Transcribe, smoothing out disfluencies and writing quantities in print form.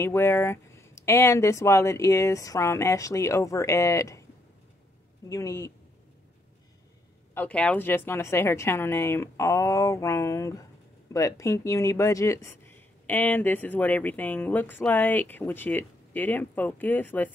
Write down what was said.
Anywhere. And this wallet is from Ashley over at Uni. Okay, I was just going to say her channel name all wrong, but Pink Unibudgets. And this is what everything looks like, which it didn't focus. Let's